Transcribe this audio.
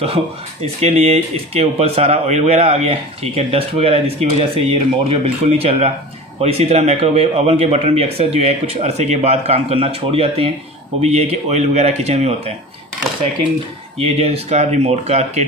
तो इसके लिए इसके ऊपर सारा ऑयल वगैरह आ गया है, ठीक है, डस्ट वगैरह, जिसकी वजह से ये रिमोट जो बिल्कुल नहीं चल रहा। और इसी तरह माइक्रोवेव ओवन के बटन भी अक्सर जो है कुछ अरसे के बाद काम करना छोड़ जाते हैं, वो भी ये कि ऑयल वगैरह किचन में होता है। तो सेकंड ये जो इसका रिमोट का किट।